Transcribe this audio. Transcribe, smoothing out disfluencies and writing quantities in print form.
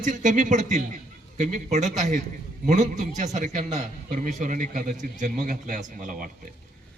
कमी पडतील, कमी पडत आहेत, म्हणून तुमच्यासारख्यांना परमेश्वराने कदाचित जन्म घातलाय असं मला वाटतंय.